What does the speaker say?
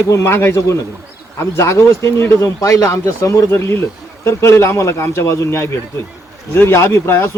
कोण मागायचं कोण? आम्ही जागवच त्यांनी इकडे जाऊन पाहिलं, आमच्या समोर जर लिहिलं तर कळेल आम्हाला का आमच्या बाजून न्याय भेटतोय. जर या अभिप्राय असू.